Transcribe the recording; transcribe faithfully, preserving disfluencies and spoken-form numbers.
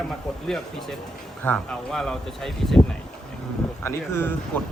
มากดเลือก preset ครับ เอาว่าเราจะใช้ preset ไหน อืมอันนี้คือกด